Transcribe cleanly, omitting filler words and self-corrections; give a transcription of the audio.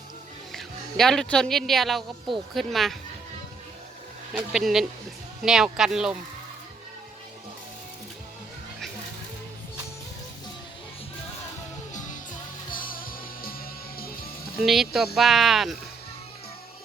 เดี๋ยวสนอินเดียเราก็ปลูกขึ้นมา มันเป็นแนวกันลม อันนี้ตัวบ้าน